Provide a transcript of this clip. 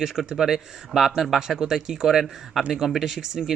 করতে পারে, বা আপনার বাসা কোথায়, কী করেন, আপনি কম্পিউটার শিখছেন কি।